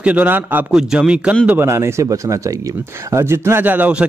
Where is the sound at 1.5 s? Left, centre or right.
Right.